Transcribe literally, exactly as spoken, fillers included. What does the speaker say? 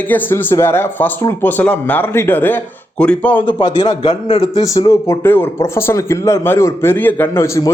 Stills வேற. First look post எல்லாம் மிரட்டிட்டாரு. குறிப்பாக வந்து பார்த்தீங்கன்னா கன் எடுத்து சிலுவை போட்டு ஒரு ப்ரொஃபஷனல் கில்லர் மாதிரி ஒரு பெரிய கன்னை வச்சுக்கும்.